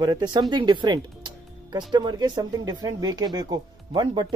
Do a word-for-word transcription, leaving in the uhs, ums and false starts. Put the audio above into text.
ಬರುತ್ತೆ. Something different, ಕಸ್ಟಮರ್ಗೆ something different ಬೇಕೇ ಬೇಕು. ಒಂದ್ ಬಟ್ಟೆ.